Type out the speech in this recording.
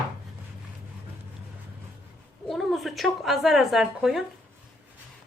Unumuzu çok azar azar koyun.